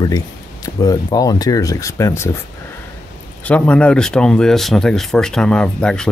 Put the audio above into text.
But Volunteer is expensive. Something I noticed on this, and I think it's the first time I've actually